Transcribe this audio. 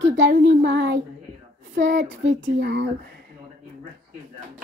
It's only my third video.